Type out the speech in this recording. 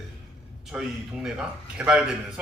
저희 동네가 개발되면서.